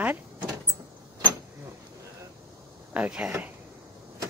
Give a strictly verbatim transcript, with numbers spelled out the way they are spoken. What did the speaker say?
Okay.